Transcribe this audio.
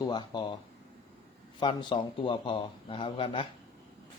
ตัวพอ ฟันสองตัวพอนะครับกันนะ